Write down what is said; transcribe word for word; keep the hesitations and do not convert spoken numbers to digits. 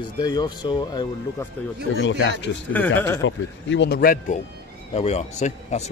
It's day off, so I will look after your You're going to look after us. You look after us properly. You won the Red Bull. There we are. See, that's.